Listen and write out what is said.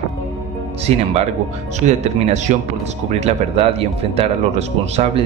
Sin embargo, su determinación por descubrir la verdad y enfrentar a los responsables